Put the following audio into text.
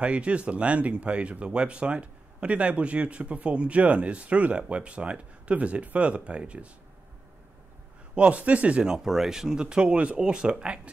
Pages, the landing page of the website, and enables you to perform journeys through that website to visit further pages. Whilst this is in operation, the tool is also active.